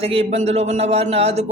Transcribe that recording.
ఇబ్బందులు ఉన్న వారిని ఆదుకో.